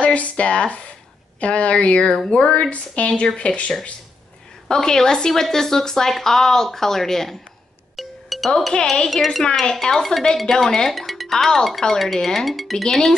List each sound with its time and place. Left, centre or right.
0.0 s speech: left
2.1 s speech: centre
2.7 s speech: left; by 7.3 s centre
7.9 s music: centre
9.1 s speech: centre